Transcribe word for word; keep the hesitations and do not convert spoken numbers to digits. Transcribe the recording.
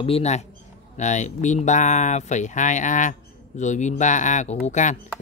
Pin này, này pin ba phẩy hai A rồi pin ba A của Hukan.